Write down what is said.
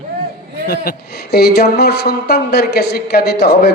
এই জন্য সন্তানদেরকে শিক্ষা দিতে হবে।